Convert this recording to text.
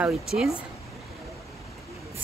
How it is.